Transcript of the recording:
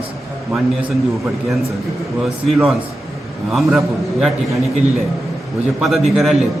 माननीय संजीव फडके यांचं व श्री लॉन्स अमरापूर या ठिकाणी केलेले आहे व जे पदाधिकारी आले.